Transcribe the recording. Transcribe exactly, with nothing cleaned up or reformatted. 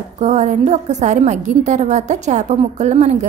కలుపుకోవాలండి. ఒక్కసారి మగ్గిన తర్వాత చేప ముక్కలు మనం.